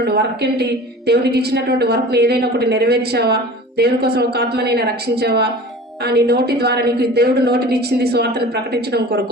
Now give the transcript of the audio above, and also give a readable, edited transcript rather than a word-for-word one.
Work ఏంటి? దేవునికి ఇచ్చినటువంటి వర్క్ని ఏదైనా ఒకటి నెరవేర్చావా? దేవుని కోసం ఒక ఆత్మనైనా రక్షించావా? నీ నోటి ద్వారా నీకు దేవుడు నోటినిచ్చింది సువార్తను ప్రకటించడం కొరకు.